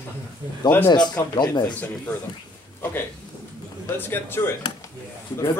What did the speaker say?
Let's Don't mess. not complicate Don't mess. things any further. Okay, let's get to it. To get